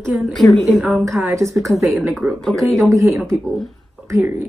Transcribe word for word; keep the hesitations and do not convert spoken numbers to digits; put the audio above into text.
Period. And, and um Kai just because they in the group. Okay, Period. Don't be hating on people. Period.